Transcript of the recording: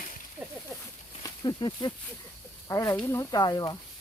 ไปไหนอีหนูจอยบ่